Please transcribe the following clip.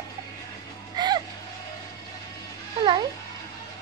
Hello.